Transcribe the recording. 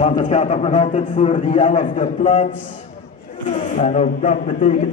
Want het gaat toch nog altijd voor die 11e plaats. En ook dat betekent.